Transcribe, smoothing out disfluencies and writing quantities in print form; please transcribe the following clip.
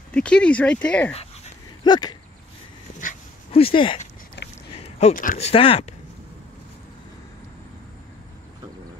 The kitty's right there. Look. Who's that? Oh, stop.